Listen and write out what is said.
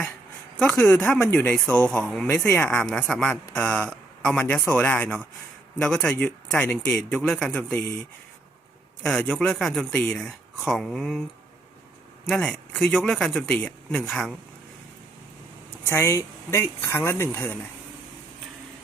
ก็คือถ้ามันอยู่ใน soul ของ Messiah Arm นะ สามารถเอามันยัด soul ได้เนาะ แล้วก็จะจ่าย1 gauge ยกเลิกการโจมตี ยกเลิกการโจมตีนะ ของ นั่นแหละ คือยกเลิกการโจมตีหนึ่งครั้ง ใช้ได้ครั้งละหนึ่ง turn นะ